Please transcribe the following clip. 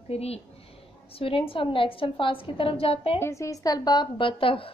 बकरी। स्टूडेंट्स, हम नेक्स्ट अल्फाज की तरफ जाते हैं। अज़ीज़ तलबा, बतख।